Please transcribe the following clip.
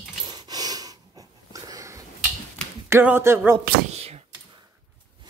Girl, the rope's here.